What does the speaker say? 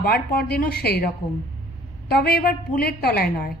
আবার পরদিনও সেই রকম, তবে এবার পুলের তলায় নয়।